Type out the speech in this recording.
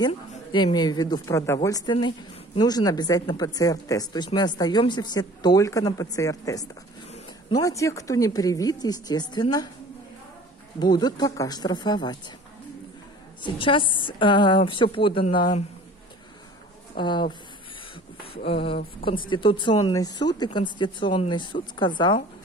Я имею в виду в продовольственный, нужен обязательно ПЦР-тест. То есть мы остаемся все только на ПЦР-тестах. Ну а тех, кто не привит, естественно, будут пока штрафовать. Сейчас все подано в Конституционный суд, и Конституционный суд сказал,